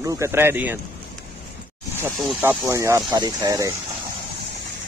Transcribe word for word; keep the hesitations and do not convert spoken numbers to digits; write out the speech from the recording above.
दो के त्रै दी हैं। अच्छा तू टप यार सारी खैर है।